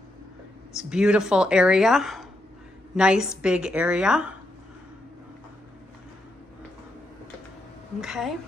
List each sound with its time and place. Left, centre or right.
0.7 s speech: centre
8.0 s speech: centre